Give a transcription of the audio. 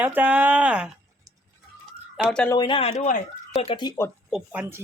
แล้วจ้า เราจะโรยหน้าด้วยกะทิอบควันเทียน